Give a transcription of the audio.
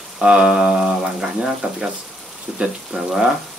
Langkahnya ketika sudah di bawah.